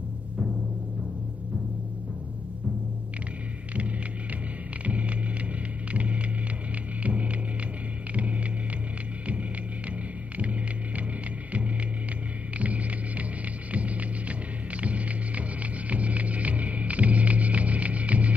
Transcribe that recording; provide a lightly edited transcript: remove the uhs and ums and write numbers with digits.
(no speech)